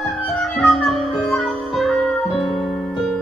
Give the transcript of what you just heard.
(no speech)